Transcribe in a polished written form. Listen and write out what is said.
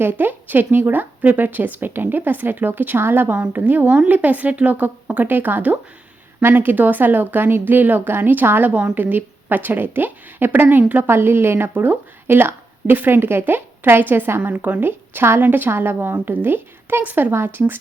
అయితే చట్నీ కూడా ప్రిపేర్ చేసి పెట్టండి. పెసరట్లోకి చాలా బాగుంటుంది. ఓన్లీ పెసరట్లోకి ఒకటే కాదు, మనకి దోశలోకి కానీ ఇడ్లీలోకి కానీ చాలా బాగుంటుంది పచ్చడి అయితే. ఎప్పుడైనా ఇంట్లో పల్లీలు లేనప్పుడు ఇలా డిఫరెంట్గా అయితే ట్రై చేసామనుకోండి, చాలా అంటే చాలా బాగుంటుంది. Thanks for watching.